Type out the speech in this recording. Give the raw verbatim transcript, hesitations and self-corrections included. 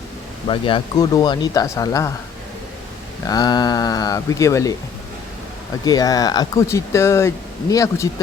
Bagi aku diorang ni tak salah. Ha, fikir balik. Okey, aku cerita ni, aku cerita.